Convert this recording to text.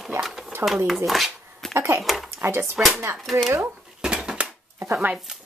Yeah, totally easy. Okay, I just ran that through. I put my